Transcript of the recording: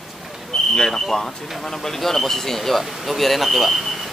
Nggak enak banget sih ini, mana balik? Gimana posisinya? Coba, coba biar enak coba.